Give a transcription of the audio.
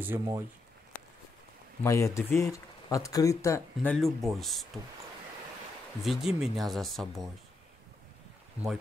Зимой. Моя дверь открыта на любой стук. Веди меня за собой, мой.